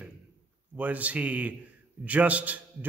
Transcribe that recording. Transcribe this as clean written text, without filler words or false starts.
Was he just